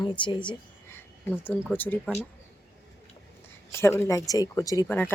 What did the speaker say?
হয়েছে এই যে নতুন কচুরিপানা। কেমন লাগছে এই কচুরিপানাটা?